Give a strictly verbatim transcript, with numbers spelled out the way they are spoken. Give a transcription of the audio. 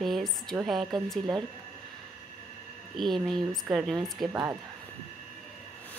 Base जो है concealer, ये मैं यूज़ कर रही हूँ इसके बाद।